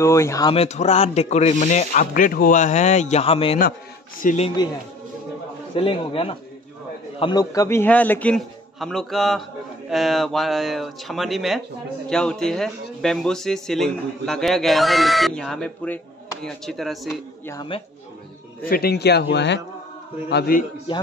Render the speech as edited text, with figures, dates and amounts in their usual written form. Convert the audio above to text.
तो यहाँ में थोड़ा डेकोरेट मैंने अपग्रेड हुआ है। यहाँ में ना सीलिंग भी है, सीलिंग हो गया ना। हम लोग का भी है, लेकिन हम लोग का छमानी में क्या होती है, बेम्बू से सीलिंग लगाया गया है, लेकिन यहाँ में पूरे अच्छी तरह से यहाँ में फिटिंग किया हुआ है। अभी यहाँ।